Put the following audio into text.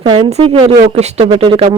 Fancy കയറി ഓക്ക് ഇഷ്ടപ്പെട്ട ഒരു.